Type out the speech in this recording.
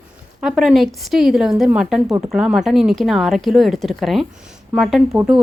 அப்புறம் நெக்ஸ்ட்டு இதில் வந்து மட்டன் போட்டுக்கலாம். மட்டன் இன்றைக்கி நான் 1/2 கிலோ எடுத்துருக்கிறேன். மட்டன் போட்டு.